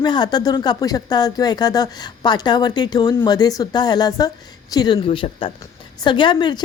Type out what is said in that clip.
तुम्ही हातात धरून कापू शकता किंवा एखादा पाटावरती ठेवून मध्ये सुद्धा ह्याला असं चिरून घेऊ शकतात. सगळ्या मिरच्या.